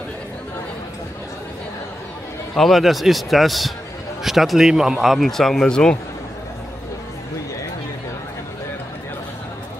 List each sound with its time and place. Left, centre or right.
2.5 s speech: centre